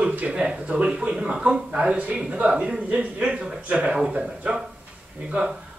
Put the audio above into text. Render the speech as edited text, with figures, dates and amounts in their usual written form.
있기 때문에 그 덕을 입고 있는 만큼 나에게 책임이 있는 거다. 이런 주장을 하고 있단 말이죠. 그러니까.